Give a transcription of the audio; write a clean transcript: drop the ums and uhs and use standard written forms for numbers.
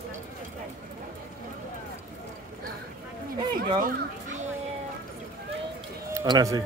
There you go. Anasi.